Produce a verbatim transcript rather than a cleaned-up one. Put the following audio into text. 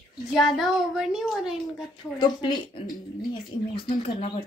ज्यादा ओवर नहीं हो रहा इनका थोड़ा? तो प्लीज नहीं, ऐसे इमोशनल करना पड़ता।